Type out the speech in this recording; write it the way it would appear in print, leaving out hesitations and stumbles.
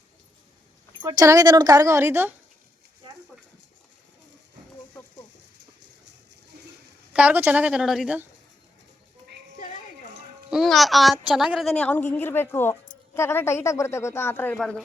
ಚೆನ್ನಾಗೈತೆ ನೋಡು ಕಾರ್ಗೋ ಹರಿದು. ಕಾರ್ಗೋ ಚೆನ್ನಾಗೈತೆ ನೋಡು ಹರಿದು. ಹ್ಞೂ, ಚೆನ್ನಾಗಿರೋದೇನೆ. ಅವ್ನಿಗೆ ಹಿಂಗಿರ್ಬೇಕು, ಕೆಳಗಡೆ ಟೈಟಾಗಿ ಬರುತ್ತೆ ಗೊತ್ತಾ? ಆ ಥರ ಇರಬಾರ್ದು.